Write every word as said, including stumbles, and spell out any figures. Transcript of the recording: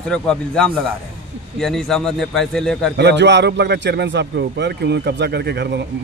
दूसरे को अब इल्ज़ाम लगा रहे हैं कि अनीस अहमद ने पैसे लेकर के मतलब जो आरोप लग रहा है चेयरमैन साहब के ऊपर कि उन्होंने कब्जा करके घर।